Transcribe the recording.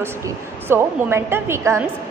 Velocity. So momentum becomes